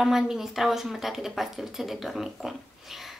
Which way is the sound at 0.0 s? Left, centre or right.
Centre.